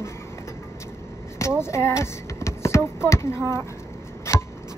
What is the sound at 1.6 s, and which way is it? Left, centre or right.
Speech, left.